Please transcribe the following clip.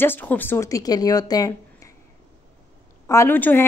Just खूबसूरती के लिए होते हैं। आलू जो है।